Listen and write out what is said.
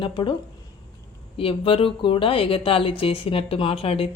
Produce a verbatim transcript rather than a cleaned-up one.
అప్పుడు ఎవ్వరూ కూడా ఎగతాళి చేసినట్టు మాట్లాడి.